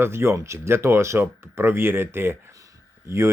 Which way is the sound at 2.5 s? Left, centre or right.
Right.